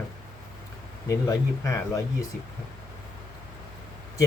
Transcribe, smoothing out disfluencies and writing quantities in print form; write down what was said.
เน้น125 120ครับ